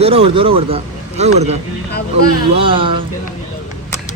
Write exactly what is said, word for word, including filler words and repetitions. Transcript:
जोरा കൊടുത്ത, കൊടുത്ത, അത് കൊടുത്ത. അവ്വാ.